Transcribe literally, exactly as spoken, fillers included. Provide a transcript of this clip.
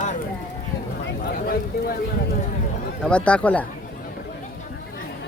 હવે તાકોલા.